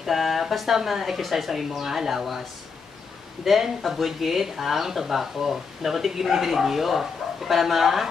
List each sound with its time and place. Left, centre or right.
0.0 s speech: centre
3.4 s speech: centre